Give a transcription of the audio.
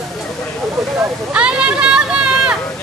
Ayo, Rama!